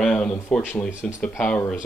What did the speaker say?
Unfortunately, since the power is